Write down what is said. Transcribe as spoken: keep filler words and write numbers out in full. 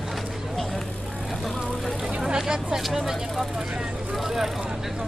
Még egyszer bemegyek abba.